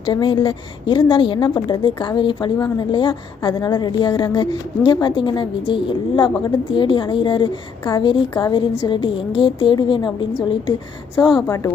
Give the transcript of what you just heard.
இஷ்டமே இல்லை. இருந்தாலும் என்ன பண்ணுறது, காவேரியை பழி வாங்கணும் இல்லையா, அதனால ரெடி ஆகுறாங்க. இங்கே பார்த்தீங்கன்னா விஜய் எல்லா பக்கட்டும் தேடி அலைகிறாரு. காவேரி காவேரின்னு சொல்லிட்டு எங்கேயே தேடுவேன் அப்படின்னு சொல்லிட்டு சோக பாட்டு.